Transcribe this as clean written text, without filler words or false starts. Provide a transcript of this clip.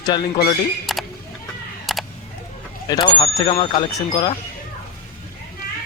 Sterling quality, এটাও হাট থেকে আমার কালেকশন করা।